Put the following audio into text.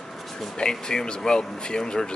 Between paint fumes and welding fumes, we're just